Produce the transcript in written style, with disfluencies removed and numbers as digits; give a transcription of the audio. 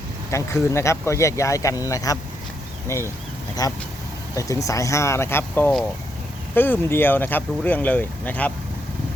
กลางคืนนะครับก็แยกย้ายกันนะครับ นี่นะครับ ไปถึงสาย5นะครับก็ ตื้มเดียวนะครับ รู้เรื่องเลยนะครับ